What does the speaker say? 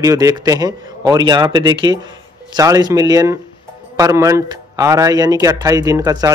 Video देखते हैं। और यहाँ पे देखिए 40 million per month आ रहा है, यानी कि 28 दिन का।